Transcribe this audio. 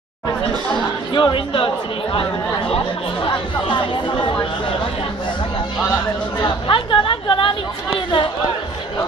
You're in though today. Hang on, hang on, I need to be in it.